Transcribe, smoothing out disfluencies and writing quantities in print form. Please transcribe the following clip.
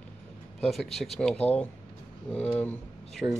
Perfect 6mm hole through.